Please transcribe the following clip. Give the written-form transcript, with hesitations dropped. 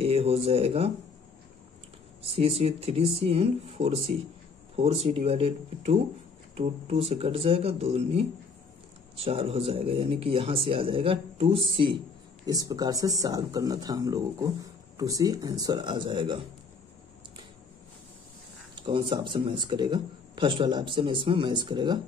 ए हो जाएगा C C 3C and 4C, 4C divided 2, 2 2 से कट जाएगा, 2 दूनी 4 हो जाएगा, यानी कि यहाँ से आ जाएगा 2C। इस प्रकार से सॉल्व करना था हम लोगों को, 2C answer आ जाएगा। कौन सा ऑप्शन मैच करेगा? फर्स्ट वाला ऑप्शन इसमें मैच करेगा।